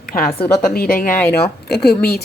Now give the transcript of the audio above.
หาซื้อลอตเตอรี่ได้ง่ายเนาะก็คือมี